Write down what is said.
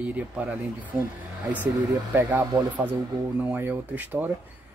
Iria para a linha de fundo. Aí se ele iria pegar a bola e fazer o gol ou não, aí é outra história.